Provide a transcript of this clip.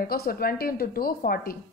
So 20 into 2 40.